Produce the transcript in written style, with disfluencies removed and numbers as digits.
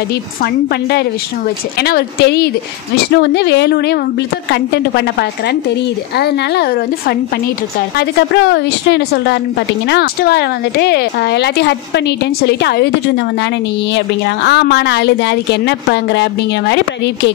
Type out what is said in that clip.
Pradeep fun பண்ணுறாரு விஷ்ணு வச்சு. ஏன்னா அவருக்கு தெரியுது விஷ்ணு வந்து வேணும்னே வம்பிழுத்து ஒரு கண்டென்ட் பண்ண பார்க்குறான்னு தெரியுது. அதனால அவர் வந்து ஃபன் பண்ணிட்டு இருக்காரு. அதுக்கப்புறம் விஷ்ணு என்ன சொல்றாருன்னு பார்த்தீங்கன்னா, ஃபர்ஸ்ட் வாரம் வந்துட்டு எல்லாத்தையும் ஹர்ட் பண்ணிட்டேன்னு சொல்லிட்டு அழுதுட்டு இருந்தவன் தானே நீ அப்படிங்கிறாங்க. ஆமா நான் அழுதேன், அதுக்கு என்ன பங்கிற அப்படிங்கிற மாதிரி பிரதீப்.